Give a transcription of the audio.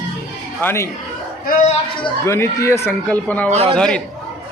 आणि गणितीय संकल्पनावर आधारित.